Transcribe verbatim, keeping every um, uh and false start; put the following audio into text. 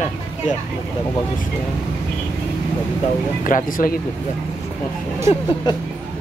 Ya, oh bagus ya. Bagi tahu ya. Gratis lagi tuh. Ya. Masya.